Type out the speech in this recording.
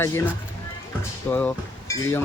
માતાજીના. તો વીડિયો.